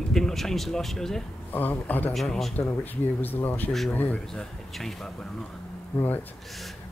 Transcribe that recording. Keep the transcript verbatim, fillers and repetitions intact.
Did it not change the last year I was here? Uh, I don't know. I don't know which year was the last year you were here. It was uh, it changed by that point or not. Right.